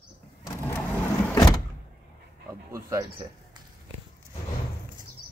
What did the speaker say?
अब उस साइड से।